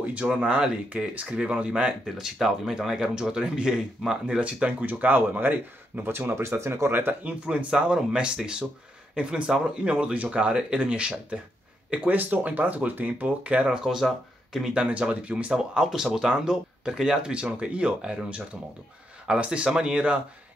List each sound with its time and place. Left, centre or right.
0.0 s a sound: right
0.3 s speech: right
2.1 s speech: centre
4.4 s speech: right
4.8 s speech: right
6.1 s speech: right
6.9 s speech: right
7.4 s speech: right
13.8 s speech: centre
14.7 s speech: right
15.5 s speech: centre
17.3 s speech: right